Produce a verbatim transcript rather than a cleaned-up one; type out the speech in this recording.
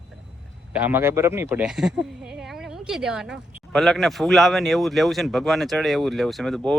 આમાં કઈ બરફ નહીં પડે. એમણે મૂકી દેવાનો. પલકને ફૂલ આવે ને એવું જ લેવું છે ને ભગવાનને ચડે એવું જ લેવું છે. મેં તો બહુ.